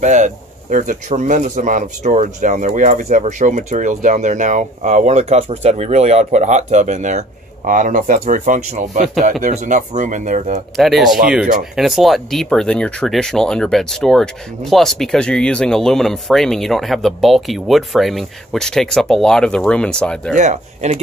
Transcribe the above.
Bed, there's a tremendous amount of storage down there. We obviously have our show materials down there now. One of the customers said we really ought to put a hot tub in there. I don't know if that's very functional, but there's enough room in there to That is huge, and it's a lot deeper than your traditional underbed storage. Mm-hmm. Plus, because you're using aluminum framing, you don't have the bulky wood framing, which takes up a lot of the room inside there. Yeah, and again,